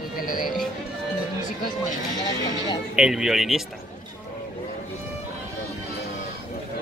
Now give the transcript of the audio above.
De lo de los músicos me las comidas. El violinista.